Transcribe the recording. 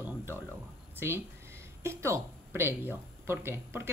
Odontólogo, ¿sí? Esto previo. ¿Por qué? Porque